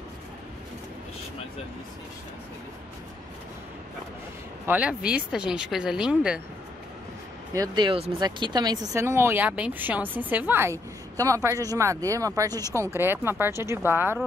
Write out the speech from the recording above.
Ixi, mas ali sem chance ali. Caraca. Olha a vista, gente, coisa linda. Meu Deus, mas aqui também, se você não olhar bem pro chão assim, você vai. Então uma parte é de madeira, uma parte é de concreto, uma parte é de barro.